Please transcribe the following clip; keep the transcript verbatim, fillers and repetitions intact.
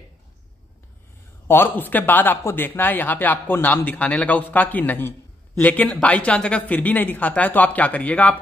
और उसके बाद आपको देखना है यहाँ पे आपको नाम दिखाने लगा उसका कि नहीं। लेकिन बाई चांस अगर फिर भी नहीं दिखाता है तो आप क्या करिएगा, आप।